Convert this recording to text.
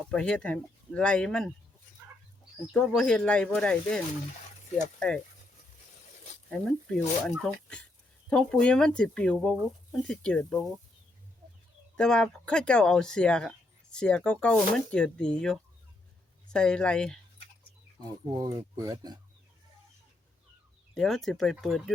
ไปเฮ็ดให้ไหล่มัน อันตัวบ่เฮ็ดไหล่บ่ได้เด้นี่ เสียบไว้ ให้มันปิว อันถุงปุ๋ยมันสิปิวบ่บุ มันสิเจิดบ่บุ แต่ว่าเขาเจ้าเอาเสียเก่าๆ มันเจิดดีอยู่ ใส่ไหล่ เอา คือว่าไปเปิดน่ะ เดี๋ยวสิไปเปิดอยู่